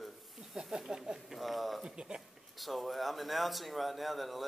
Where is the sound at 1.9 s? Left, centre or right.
Centre.